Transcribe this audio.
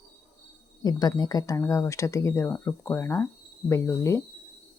ಇದು ಬದನೆಕಾಯಿ ತಣ್ಣಗಾಗೋಷ್ಟೊತ್ತಿಗೆ ಇದು ರುಬ್ಕೊಳ್ಳೋಣ. ಬೆಳ್ಳುಳ್ಳಿ.